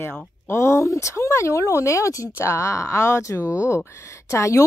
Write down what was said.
엄청 많이 올라오네요, 진짜. 아주. 자, 요.